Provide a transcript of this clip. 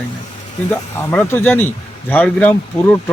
না। কিন্তু আমরা তো জানি ঝাড়গ্রাম পুরো।